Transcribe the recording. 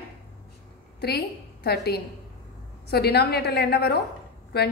3 13. So டினாமினேட்டரில் என்ன வரும்?